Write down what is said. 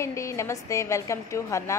అండి, నమస్తే. Welcome to Harnaaz.